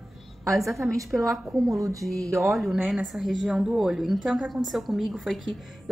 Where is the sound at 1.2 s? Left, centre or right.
Right.